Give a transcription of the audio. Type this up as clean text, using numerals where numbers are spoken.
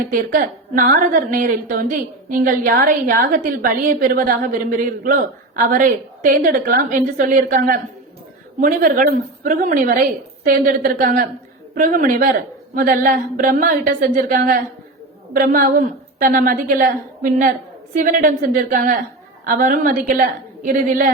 தீர்க்க நாரதர் நேரில் தோன்றி, நீங்கள் யாரை யாகத்தில் பலியை பெறுவதாக விரும்புகிறீர்களோ அவரை தேர்ந்தெடுக்கலாம் என்று சொல்லியிருக்காங்க. முனிவர்களும் பிருகுமுனிவரை தேர்ந்தெடுத்திருக்காங்க. பிருகுமுனிவர் முதல்ல பிரம்மா கிட்ட செஞ்சிருக்காங்க. பிரம்மாவும் தன்னை மதிக்கல. பின்னர் சிவனிடம் சென்றிருக்காங்க. அவரும் மதிக்கல. இறுதியில